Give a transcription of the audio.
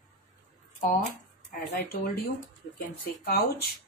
Or as I told you, you can say couch.